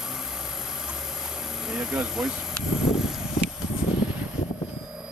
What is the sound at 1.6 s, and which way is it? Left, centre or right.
Speech, centre.